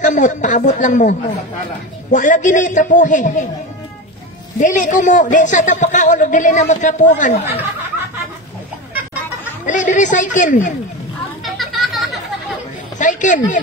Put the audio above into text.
Kamot, paabot lang mo. Wa lagi ni trapuhe. Dili ko mo, di sa tapakaon ug dili na matrapuhan. Dali diri saikin. Saikin.